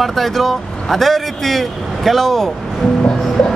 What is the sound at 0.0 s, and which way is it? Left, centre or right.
Speech, centre.